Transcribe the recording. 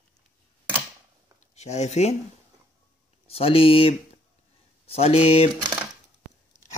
شايفين؟ صليب صليب.